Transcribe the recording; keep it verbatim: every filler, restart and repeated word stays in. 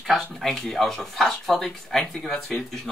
Kasten eigentlich auch schon fast fertig. Das Einzige, was fehlt, ist noch